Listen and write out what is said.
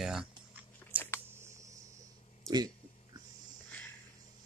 Yeah. We.